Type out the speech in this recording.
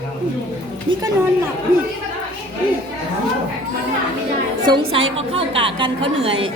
นี่ก็นอนหลับนี่ สงสัยเขาเข้ากะกันเขาเหนื่อย